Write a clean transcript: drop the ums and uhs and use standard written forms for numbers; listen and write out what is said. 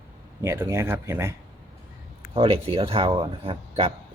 เนี่ยตรงนี้ครับเห็นไหม ท่อเหล็กสีเทาๆนะครับ กับ